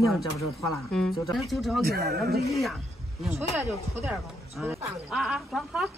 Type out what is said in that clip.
拧这不就妥了？就这好劲了，那不是一样。粗点就粗点吧。啊，装好。